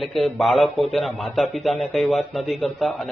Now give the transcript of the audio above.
કે બાળકો તેના માતા પિતાને કઈ વાત નથી કરતા અને.